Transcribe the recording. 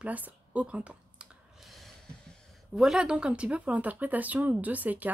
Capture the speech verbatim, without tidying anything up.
Place au printemps. Voilà donc un petit peu pour l'interprétation de ces cartes.